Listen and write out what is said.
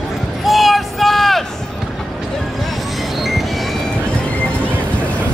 Force us!